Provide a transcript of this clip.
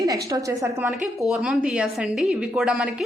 Next వచ్చేసరికి మనకి కూర్మం దియాస్ అండి. ఇవి కూడా మనకి